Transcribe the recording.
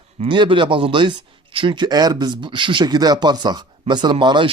Niye böyle yapmak zorundayız? Çünkü eğer biz şu şekilde yaparsak, mesela manayı